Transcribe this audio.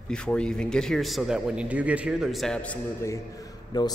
before you even get here, so that when you do get here, there's absolutely no